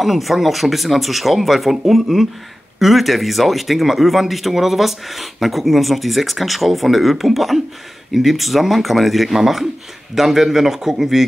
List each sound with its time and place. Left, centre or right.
0.0 s a man's voice: centre